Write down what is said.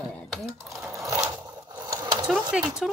해야지. 초록색이 초록.